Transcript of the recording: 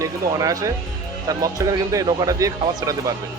কিন্তু অনায়াসে তার মৎস্যকারী কিন্তু এই নৌকাটা দিয়ে খাবার ছেটাতে পারবে।